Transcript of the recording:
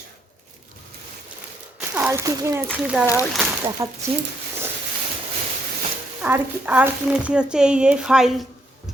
আর কি কিনেছি দাঁড়াও দেখাচ্ছি। আর কিনেছি হচ্ছে এই যে ফাইল।